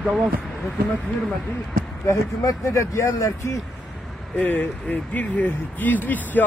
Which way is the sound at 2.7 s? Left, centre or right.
Left.